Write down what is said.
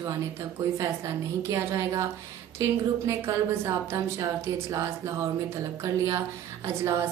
भिजवाने तक कोई फैसला नहीं किया जाएगा। तरीन ग्रुप ने कल बाज़ाब्ता मुशावरती अजलास लाहौर में तलब कर लिया। अजलास।